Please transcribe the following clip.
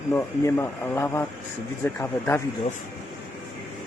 No nie ma Lawat, widzę kawę Davidoff.